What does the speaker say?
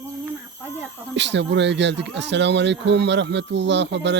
İşte buraya geldik. Esselamu Aleyküm ve Rahmetullah ve.